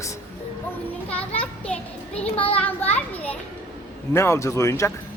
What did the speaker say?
Oyuncak ki benim alan var bile. Ne alacağız oyuncak?